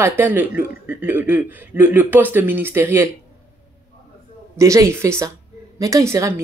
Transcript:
Atteint le poste ministériel. Déjà, il fait ça. Mais quand il sera